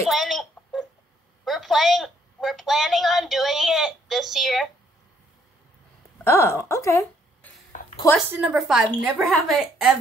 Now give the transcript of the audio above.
We're planning on doing it this year. Oh, okay. Question number 5. Never have I ever.